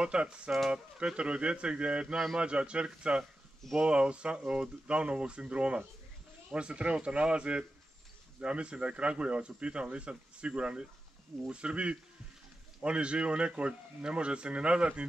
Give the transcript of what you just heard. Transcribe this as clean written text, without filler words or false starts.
Otac sa petero djece gdje je najmlađa ćerkica obolila od Downovog sindroma. Oni se trenutno nalaze, ja mislim da je Kragujevac u pitanju, ali nisam siguran, u Srbiji. Oni žive u nekoj, ne može se ni nazvati ni